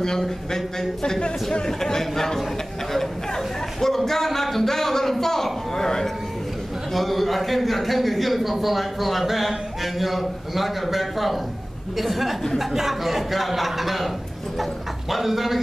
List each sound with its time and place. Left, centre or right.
0.5 s speech: centre
2.9 s a sound: centre
6.9 s speech: centre